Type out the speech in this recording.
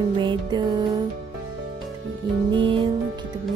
Weather, email, kita punya.